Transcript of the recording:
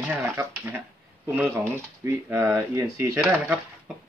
5นะครับนะฮะคู่มือของ ENC ใช้ได้นะครับ